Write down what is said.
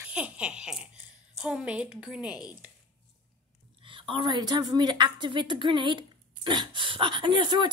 Homemade grenade. Alright, time for me to activate the grenade. I need to throw it.